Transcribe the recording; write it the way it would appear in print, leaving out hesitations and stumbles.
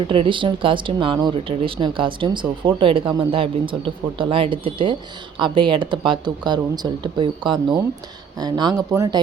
Traditional costume, நானும் ஒரு traditional costume. So photo எடுக்காமல் இருந்தால் அப்படின்னு சொல்லிட்டு ஃபோட்டோலாம் எடுத்துகிட்டு அப்படியே இடத்த பார்த்து உட்காருவோம்னு சொல்லிட்டு போய் உட்காந்தோம். நாங்கள் போன டைம்.